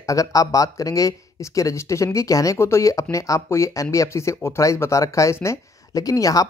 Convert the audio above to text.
अगर आप बात करेंगे इसके रजिस्ट्रेशन की, कहने को तो ये अपने आप को ये NBFC से ऑथराइज बता रखा है इसने, लेकिन यहाँ।